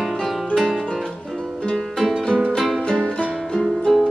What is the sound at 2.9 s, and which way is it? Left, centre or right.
Music, centre.